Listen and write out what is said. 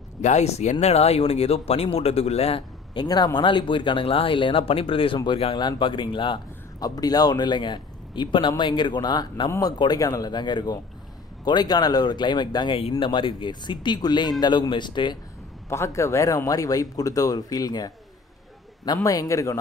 Guys, என்னடா இவனுக்கு ஏதோ பனி மூட்டத்துக்குள்ளே எங்கடா மணாலி போயிருக்கானுங்களா இல்லை ஏன்னா பனி பிரதேசம் போயிருக்காங்களான்னு பார்க்குறீங்களா? அப்படிலாம் ஒன்றும் இல்லைங்க. இப்போ நம்ம எங்கே இருக்கோம்னா நம்ம கொடைக்கானலில் தாங்க இருக்கோம். கொடைக்கானலில் ஒரு கிளைமேட் தாங்க இந்த மாதிரி இருக்குது. சிட்டிக்குள்ளே இந்த அளவுக்கு மெஸ்ட்டு பார்க்க வேற மாதிரி வைப் கொடுத்த ஒரு ஃபீலுங்க. நம்ம எங்கே இருக்கோம்னா